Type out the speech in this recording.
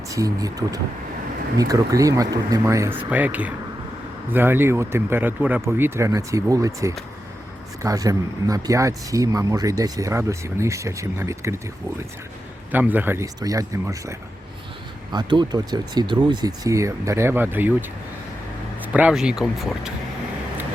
Тіні тут мікроклімат, тут немає спеки. Взагалі, от температура повітря на цій вулиці, скажімо, на 5, 7, а може й 10 градусів нижча, ніж на відкритих вулицях. Там взагалі стоять неможливо. А тут оці друзі, ці дерева дають справжній комфорт.